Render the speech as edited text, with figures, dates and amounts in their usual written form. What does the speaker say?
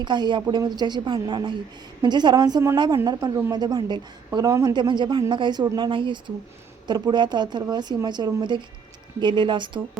ठीक आहे, यापुढे मी तुझ्याशी भांडणार नाही. म्हणजे सर्वांसमोर नाही भांडणार, पण रूममध्ये भांडेल. मग रमा म्हणते, म्हणजे भांडणं काही सोडणार नाही आहेस तू? तर पुढे आता अथर्व सीमाच्या रूममध्ये गेलेला असतो.